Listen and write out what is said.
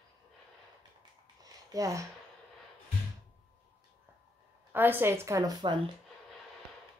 Yeah. I say it's kind of fun.